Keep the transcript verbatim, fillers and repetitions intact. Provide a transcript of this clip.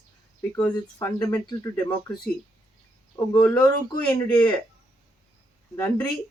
because it's fundamental to democracy. உங்கள் எல்லோருக்கும் என்னுடைய நன்றி.